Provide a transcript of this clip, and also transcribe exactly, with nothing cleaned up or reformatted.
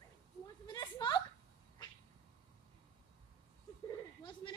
You want some of this smoke? You want some of